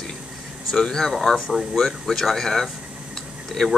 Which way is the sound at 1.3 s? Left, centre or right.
Centre.